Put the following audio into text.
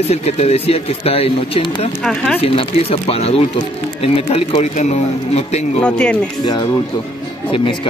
Es el que te decía que está en 80 y 100 la pieza para adultos. En metálico ahorita no tengo. No tienes. De adulto. Se me